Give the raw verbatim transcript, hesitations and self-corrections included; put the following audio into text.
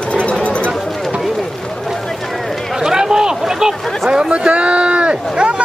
ドラえもん、はい、頑張って。